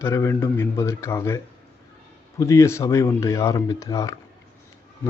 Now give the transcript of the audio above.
பெற வேண்டும் என்பதற்காக புதிய சபை ஒன்றை ஆரம்பித்தார்.